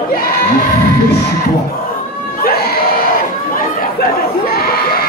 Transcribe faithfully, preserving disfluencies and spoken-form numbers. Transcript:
Le feu sur toi.